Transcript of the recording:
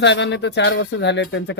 साहेबांनी तर 4 वर्ष झाले त्यांचं.